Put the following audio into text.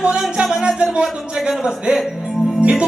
मुलांच्या मनात जर बुवा तुमचे गण बसले, मी.